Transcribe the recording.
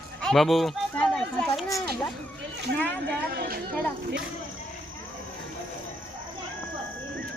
બાબુ. ના.